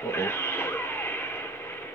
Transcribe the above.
Oh oh.